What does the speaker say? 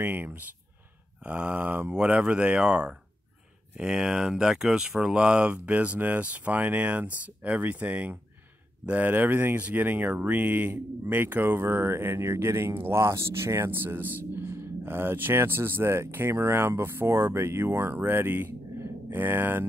Dreams, whatever they are. And that goes for love, business, finance, everything. That everything's getting a re-makeover and you're getting lost chances. Chances that came around before, but you weren't ready. And